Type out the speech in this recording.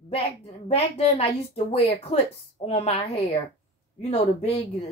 Back then, I used to wear clips on my hair. You know, the big